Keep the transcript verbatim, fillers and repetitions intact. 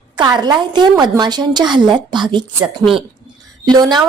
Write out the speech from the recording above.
कार्ला येथे मधमाशांच्या हल्ल्यात भाविक जखमी. लोणावळा.